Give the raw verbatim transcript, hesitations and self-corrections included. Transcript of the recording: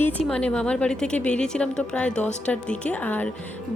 বেরিয়েছি মানে মামার বাড়ি থেকে বেরিয়েছিলাম তো প্রায় দশটার দিকে, আর।